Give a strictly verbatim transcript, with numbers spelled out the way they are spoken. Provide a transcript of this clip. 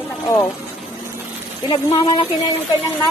Oh. Pinagmamalaki niya yung kanyang.